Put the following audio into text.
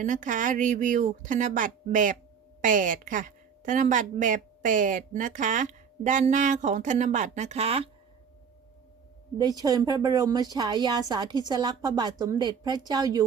นะคะรีวิวธนบัตรแบบ 8 ค่ะ ธนบัตรแบบ 8 นะคะ ด้านหน้าของธนบัตรนะคะ ได้เชิญพระบรมฉายาสาธิสลักษณ์พระบาทสมเด็จพระเจ้าอยู่